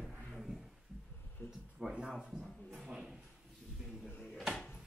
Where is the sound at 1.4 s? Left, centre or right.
Left.